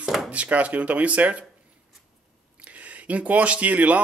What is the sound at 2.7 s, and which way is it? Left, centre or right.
Speech, right.